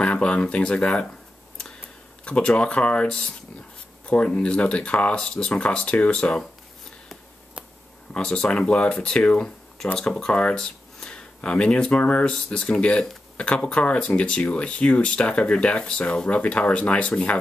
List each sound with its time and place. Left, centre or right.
0.0 s speech: centre
2.2 s speech: centre
5.2 s speech: centre
8.1 s speech: centre
12.4 s speech: centre